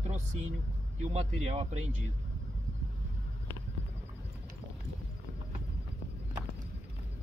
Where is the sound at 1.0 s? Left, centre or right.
Right.